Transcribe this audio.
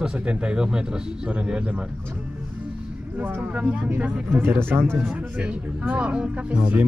72 metros sobre el nivel del mar. Nos compramos un tecito. Interesante. Sí. No, un cafecito. No, bien.